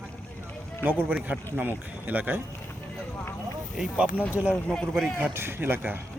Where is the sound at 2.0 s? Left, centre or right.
Right.